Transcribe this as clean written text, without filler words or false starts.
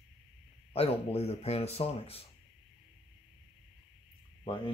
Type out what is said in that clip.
I don't believe they're Panasonics by